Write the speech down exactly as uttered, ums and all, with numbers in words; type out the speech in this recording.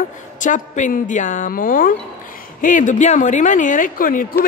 Ci appendiamo e dobbiamo rimanere con il cubetto.